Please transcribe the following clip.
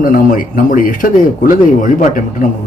நம்முடைய இஷ்டதெய்வ குலதெய்வ வழிபாட்டை மட்டும் நம்ம.